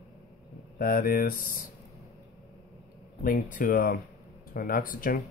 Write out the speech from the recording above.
That is linked to an oxygen.